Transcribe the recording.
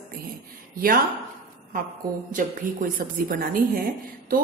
हैं। या आपको जब भी कोई सब्जी बनानी है तो।